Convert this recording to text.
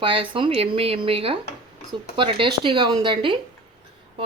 పాయసం Emmy ఎమ్మీగా super టేస్టీగా ఉందండి.